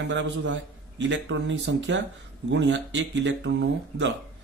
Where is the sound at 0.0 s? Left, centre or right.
Right.